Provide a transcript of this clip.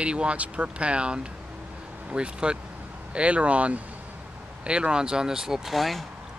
80 watts per pound. We've put ailerons on this little plane.